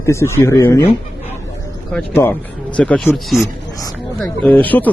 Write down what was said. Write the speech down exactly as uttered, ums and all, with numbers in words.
Тисячі гривень. Так, це качурці. Е, Що це?